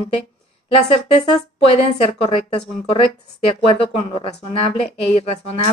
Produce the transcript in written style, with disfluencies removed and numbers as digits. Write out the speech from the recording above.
Las certezas pueden ser correctas o incorrectas, de acuerdo con lo razonable e irrazonable.